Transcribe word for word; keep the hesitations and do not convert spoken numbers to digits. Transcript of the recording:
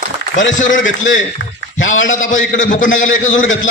बरेचसे रोड घेतले. ह्या वार्डात आपण इकडे मुकुंदनगरला एकच रोड घेतला.